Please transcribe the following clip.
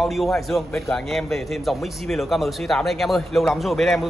Audio Hải Dương, bên cửa anh em về thêm dòng mic JBL KMC8 đây anh em ơi. Lâu lắm rồi bên em mới.